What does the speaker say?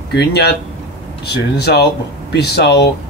卷一選修必修。